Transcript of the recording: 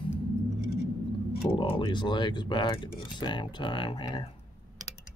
Hold all these legs back at the same time here.